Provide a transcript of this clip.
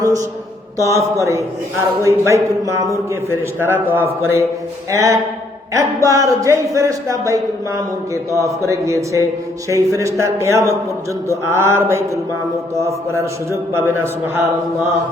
মানুষ তওয়াফ করে, আর ওই বাইতুল মামুরকে ফেরেশতারা তওয়াফ করে। একবার যেই ফেরেশতা বাইতুল মামুরকে তওয়াফ করে গিয়েছে, সেই ফেরেশতা কিয়ামত পর্যন্ত আর বাইতুল মামুর তওয়াফ করার সুযোগ পাবে না। সুবহানাল্লাহ।